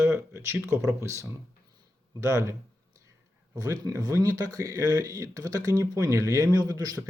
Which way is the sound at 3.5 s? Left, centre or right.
Right.